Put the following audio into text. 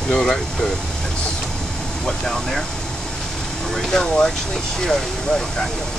No right turn. That's what, down there? Or right No, actually here, you're right. Okay.